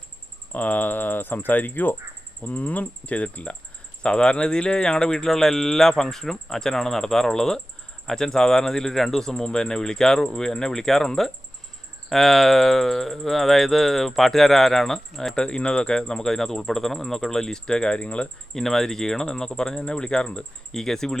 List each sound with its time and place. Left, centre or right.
0.5 s speech: left
2.4 s speech: left
4.0 s speech: left
15.4 s speech: centre
18.5 s speech: centre